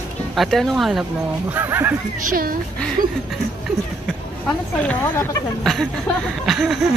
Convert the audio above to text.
Ate, anong hanap mo? Siya. Ano sa'yo? Dapat ganun.